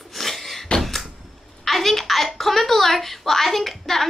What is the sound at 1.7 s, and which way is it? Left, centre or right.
A woman's voice, centre.